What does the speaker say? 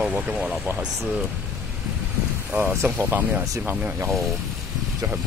我跟我老婆还是，生活方面、性方面，然后就很不。